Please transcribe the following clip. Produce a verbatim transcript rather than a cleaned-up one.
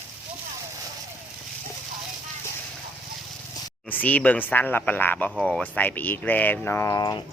ซีเบิงสั้นละปลาบ่หอใส่ไปอีกแล้วน้อง